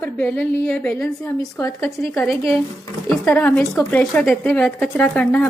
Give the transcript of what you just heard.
पर बेलन ली है, बेलन से हम इसको अधकचरी करेंगे। इस तरह हमें इसको प्रेशर देते हुए अधकचरा करना है।